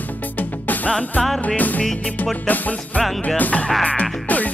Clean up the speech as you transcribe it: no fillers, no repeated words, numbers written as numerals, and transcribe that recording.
நான் தாரேண்டி இப்போ டபுள் ஸ்ட்ராங்க.